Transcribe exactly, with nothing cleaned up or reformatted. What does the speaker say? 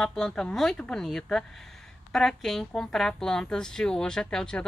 Uma planta muito bonita para quem comprar plantas de hoje até o dia.